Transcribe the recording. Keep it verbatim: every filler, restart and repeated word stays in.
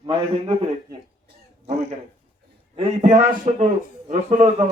মায়ের হিন্দু কি ভূমিকা। এই ইতিহাস শুধু রসুলের।